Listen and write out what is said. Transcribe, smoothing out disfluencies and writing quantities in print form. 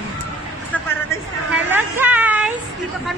Sa Paradise. Hello guys! Dito kami.